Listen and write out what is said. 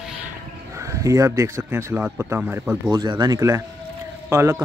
ये आप देख सकते हैं सलाद पत्ता हमारे पास बहुत ज़्यादा निकला है। पालक।